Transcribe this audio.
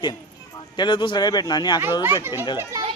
त्याला दुसरं काही भेटणार नाही, 11 रुपये भेटते त्याला.